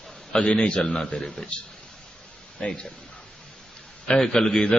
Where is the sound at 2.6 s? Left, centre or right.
Left.